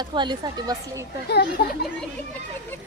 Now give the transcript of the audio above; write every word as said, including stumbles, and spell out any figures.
रखवालीसाठी बसले इथं.